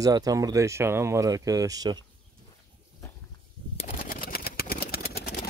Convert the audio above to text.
Zaten burada eşyalarım var arkadaşlar.